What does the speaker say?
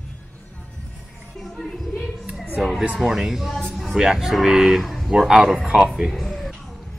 So this morning we actually were out of coffee.